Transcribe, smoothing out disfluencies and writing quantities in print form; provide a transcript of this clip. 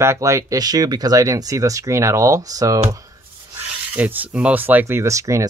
Backlight issue because I didn't see the screen at all, so it's most likely the screen.